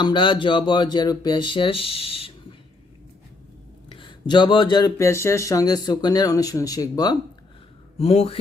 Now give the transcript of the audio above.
আমরা জবর জের পেশের সঙ্গে সুকুনের অনুশীলন শিখব। মুখে।